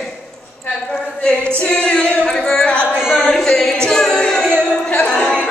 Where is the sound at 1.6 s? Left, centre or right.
Left.